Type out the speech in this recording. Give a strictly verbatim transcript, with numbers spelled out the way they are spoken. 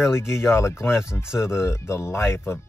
Really give y'all a glimpse into the, the life of